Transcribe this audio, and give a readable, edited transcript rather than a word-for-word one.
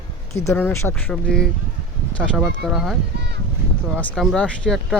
কী ধরনের শাকসবজি চাষাবাদ করা হয়। তো আজকে আমরা আসছি একটা।